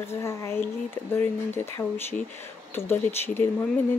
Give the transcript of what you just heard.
عالي تقدري ان انت تحوشيه وتفضلي تشيلي. المهم ان.